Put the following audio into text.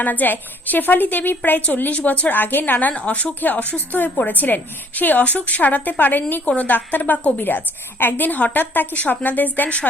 জানা যায়, শেফালি দেবী প্রায় 40 বছর আগে নানান অসুখে অসুস্থ হয়ে পড়েছিলেন। সেই অসুখ সারাতে পারেননি কোনো ডাক্তার বা কবিরাজ। একদিন হঠাৎ তাকে স্বপ্নাদেশ দেন।